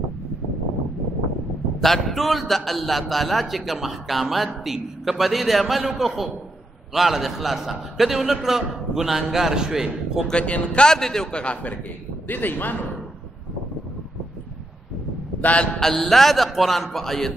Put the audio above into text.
دا ټول د الله تعالی چې کوم احکامات دي، که په دې د عمل وکړو خو غاړه د خلاصه، که دې ونه کړو ګناهګار شوې، خو که انکار دې وکړ کافر کېږي. دې ته ایمان وایي. دا الله د قرآن په آیت.